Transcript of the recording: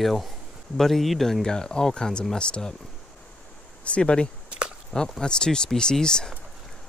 Gill. Buddy, you done got all kinds of messed up. See you, buddy. Oh, that's two species.